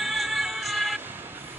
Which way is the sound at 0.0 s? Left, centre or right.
Centre.